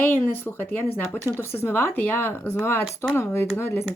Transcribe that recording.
Слухайте, я не знаю, потім то все змивати, я змиваю ацетоном, рідиною для зняття.